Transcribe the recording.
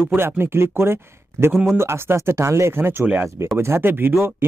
উপরে আপনি ক্লিক করে দেখুন বন্ধু, আস্তে আস্তে টানলে এখানে চলে আসবে, তবে যাতে ভিডিও।